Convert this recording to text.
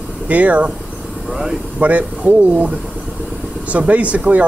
Here. Right. But it pulled. So basically our